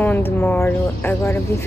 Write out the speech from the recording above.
Onde moro. Agora vim.